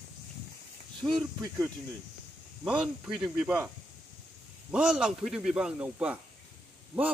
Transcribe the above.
सोर फैखो दिनै? मानो फैदों बेबा? मा लांफैदों बेबा आंनावबा? मा?